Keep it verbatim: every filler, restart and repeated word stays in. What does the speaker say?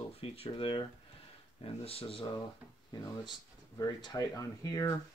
Little feature there. And this is, uh, you know, that's very tight on here.